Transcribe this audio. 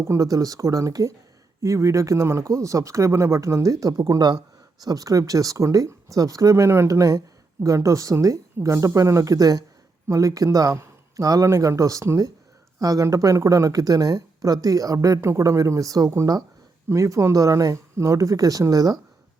తప్పకుండా తెలుసుకోవడానికి ఈ వీడియో కింద మనకు సబ్స్క్రైబ్ అనే బటన్ ఉంది, తప్పకుండా సబ్స్క్రైబ్ చేసుకోండి. సబ్స్క్రైబ్ అయిన వెంటనే గంట వస్తుంది. గంట పైన నొక్కితే మళ్ళీ కింద ఆల్ అనే గంట వస్తుంది. ఆ గంట పైన కూడా నొక్కితేనే ప్రతి అప్డేట్ను కూడా మీరు మిస్ అవ్వకుండా మీ ఫోన్ ద్వారానే నోటిఫికేషన్ లేదా.